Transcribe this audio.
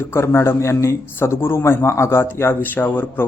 Madam यांनी सद्गुरू महिमा आघात या विषयावर.